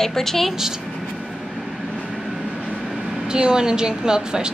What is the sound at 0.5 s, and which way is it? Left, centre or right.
Speech, centre.